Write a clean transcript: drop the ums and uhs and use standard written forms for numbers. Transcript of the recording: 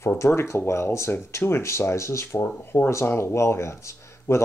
for vertical wells and 2-inch sizes for horizontal wellheads, with